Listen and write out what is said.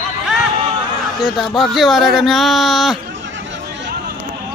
တေတာဘောဖြစ်ပါတယ်ခင်ဗျာ။